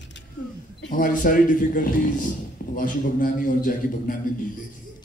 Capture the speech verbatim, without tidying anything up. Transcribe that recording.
हमारी सारी डिफिकल्टीज वाशु भगनानी और जैकी भगनानी ने ले ली।